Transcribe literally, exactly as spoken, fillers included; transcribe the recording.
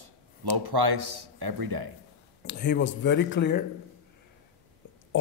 Low price every day. He was very clear.